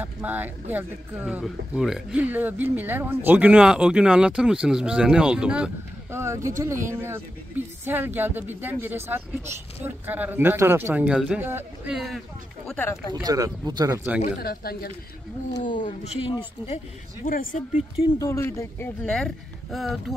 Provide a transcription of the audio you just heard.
Yapma geldik. Buraya. Bilmiyorlar. Onun için O günü anlatır mısınız bize? Ne oldu burada? Geceleyin bir sel geldi birdenbire saat 3-4 kararında. Ne taraftan geldi? O taraftan geldi. Bu taraftan geldi. O taraftan geldi. Bu şeyin üstünde burası bütün doluydu evler.